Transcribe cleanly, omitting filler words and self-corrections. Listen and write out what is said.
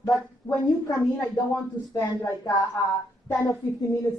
But when you come in, I don't want to spend like 10 or 15 minutes.